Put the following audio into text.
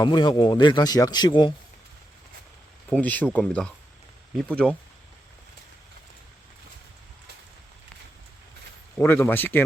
마무리하고 내일 다시 약 치고 봉지 씌울 겁니다. 이쁘죠? 올해도 맛있게.